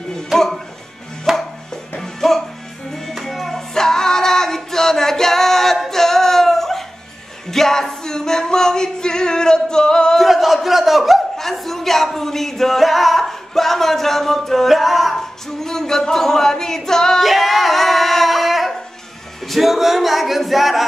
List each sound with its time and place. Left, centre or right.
0.3 s music: centre
1.3 s music: centre
2.0 s music: centre
7.5 s singing: centre
10.1 s a sound: centre
11.3 s speech: centre
15.1 s a capella: centre
17.2 s singing: centre
19.4 s a capella: centre